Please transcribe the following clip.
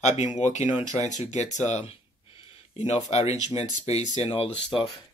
I've been working on trying to get enough arrangement space and all the stuff.